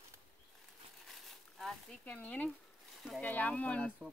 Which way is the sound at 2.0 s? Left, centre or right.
Left.